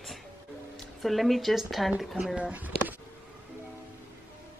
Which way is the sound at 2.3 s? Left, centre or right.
Right.